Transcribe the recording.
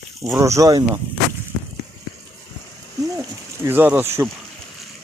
Врожайна. Ну, і зараз, щоб